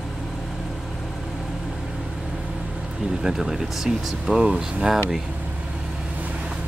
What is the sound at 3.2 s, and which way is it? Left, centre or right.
Speech, centre.